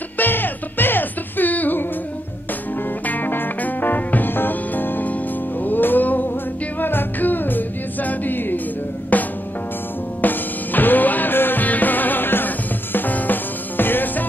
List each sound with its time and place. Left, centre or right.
0.2 s music: left
3.1 s music: left